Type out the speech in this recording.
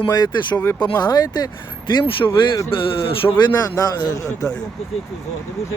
Думаєте, що ви допомагаєте тим, що ви на Я лише таку позицію згоди. Ви вже